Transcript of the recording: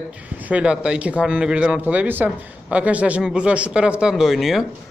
Şöyle hatta iki karnını birden ortalayabilsem. Arkadaşlar şimdi buzağı şu taraftan da oynuyor.